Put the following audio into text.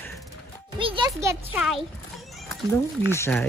We just get shy. Don't be shy.